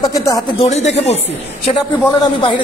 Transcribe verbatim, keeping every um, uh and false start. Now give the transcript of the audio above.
আপনাকে তো হাতে দড়ি দেখে বলছি, সেটা আপনি বলেন আমি বাইরে।